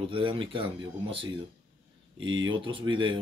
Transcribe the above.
Ustedes vean mi cambio, cómo ha sido. Y otros videos.